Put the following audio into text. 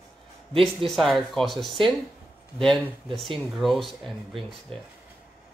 This desire causes sin, then the sin grows and brings death.